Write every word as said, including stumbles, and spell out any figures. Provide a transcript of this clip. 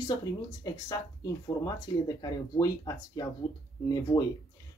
Să primiți exact informațiile de care voi ați fi avut nevoie.